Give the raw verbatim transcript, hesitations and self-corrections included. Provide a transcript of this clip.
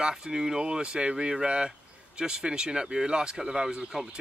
Afternoon all, I say we're uh, just finishing up your last couple of hours of the competition.